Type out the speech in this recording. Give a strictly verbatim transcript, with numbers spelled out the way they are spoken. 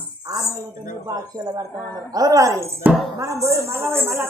ఆరు నెలలు ఉంటే నువ్వు బాక్షలు పెడతామన్నారు. అవును వారి. మనం పోయి మళ్ళా పోయి మళ్ళా.